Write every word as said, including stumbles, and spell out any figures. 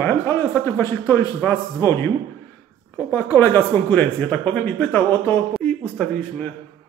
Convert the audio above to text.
Ale ostatnio właśnie ktoś z Was dzwonił, chyba kolega z konkurencji, że tak powiem, i pytał o to i ustawiliśmy.